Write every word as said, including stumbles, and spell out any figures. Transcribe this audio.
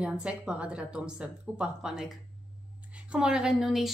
Գրանցեք բաղադրատոմսը ու պահպանեք։ Խմորեղենն ունի։